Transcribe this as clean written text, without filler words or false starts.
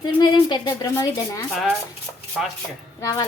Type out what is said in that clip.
తురిమేదేం పెద్ద బ్రహ్మ విద్యనా? ఫాస్ట్గా. రావాలి.